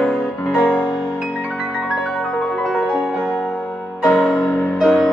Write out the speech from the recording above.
(no speech)